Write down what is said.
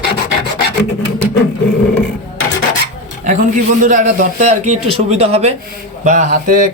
এখন কি বন্ধুরা এটা ধরতে আর কি একটু সুবিধা হবে বা হাতে।